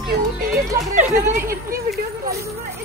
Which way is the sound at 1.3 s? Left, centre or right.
Right.